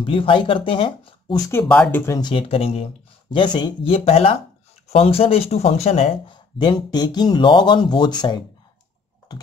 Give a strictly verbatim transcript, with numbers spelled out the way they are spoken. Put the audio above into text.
Simplify करते हैं, उसके बाद डिफ्रेंशिएट करेंगे। जैसे ये पहला function raise to function है, then taking log on both side. तो।